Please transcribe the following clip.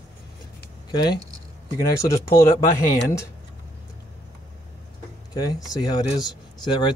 Okay, you can actually just pull it up by hand. Okay, see how it is? See that right